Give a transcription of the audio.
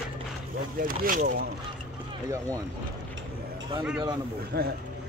You got zero, huh? I got one. Yeah, finally got on the board.